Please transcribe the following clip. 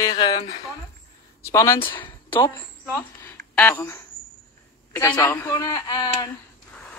Weer spannend, top. Vlot. En warm. Ik heb het warm. Begonnen en.